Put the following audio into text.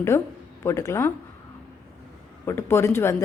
போட்டுக்கலாம். போட்டு பொரிஞ்சு வந்த.